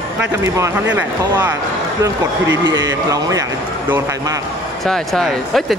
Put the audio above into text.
น่าจะมีประมาณเท่านี้แหละ เพราะว่าเรื่องกฎ PDPA เราไม่อยากโดนใครมาก ใช่ใช่เอ้ยแต่